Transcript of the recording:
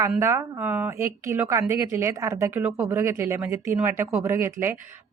कांदा 1 किलो कांदे घेतलेले आहेत, अर्धा किलो खोबरं घेतलेलं आहे, म्हणजे 3 वाट्या खोबरं घेतलं आहे.